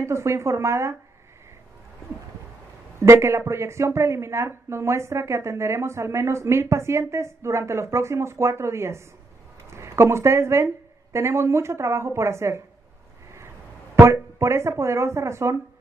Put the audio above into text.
Fui informada de que la proyección preliminar nos muestra que atenderemos al menos 1000 pacientes durante los próximos 4 días. Como ustedes ven, tenemos mucho trabajo por hacer. Por esa poderosa razón,